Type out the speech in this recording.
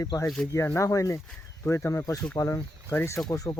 પાસે જગ્યા ના હોય ને તો એ તમે પશુપાલન કરી શકો છો.